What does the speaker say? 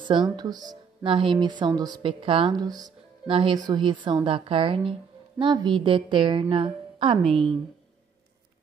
Santos, na remissão dos pecados, na ressurreição da carne, na vida eterna. Amém.